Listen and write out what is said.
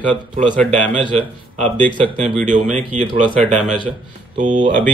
थोड़ा सा डैमेज है, आप देख सकते हैं वीडियो में कि ये थोड़ा सा डैमेज है। तो अभी।